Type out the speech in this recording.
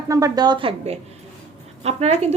Number দেওয়া থাকবে। আপনারা কিন্তু।